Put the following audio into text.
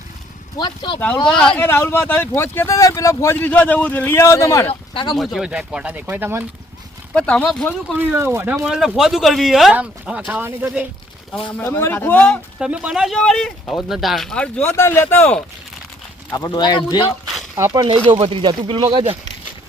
ફોજ છો. રાહુલબા, એ રાહુલબા, તમે ફોજ કહેતા હતા ને, પેલા ફોજ ની જો જવું છે, લઈ આવો તમારે. કાકા, હું જાઉં. જાય કોટા દેખાય તમને? પણ તમારે ફોજ શું કરવી હે? વઢા માણસ એટલે ફોજ શું કરવી હે? આમ, હવે ખાવાની તો તે. હવે અમે તમે વળી ખો, તમે બનાવજો વળી. આવો જ ન તાણ. આ જો તાર લેતા હો. આપણે ડોયા જે. આપણે નહીં જવું ભત્રીજા, તું પેલું મગા જા.